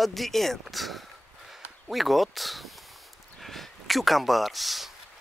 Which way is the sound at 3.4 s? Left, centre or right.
Centre.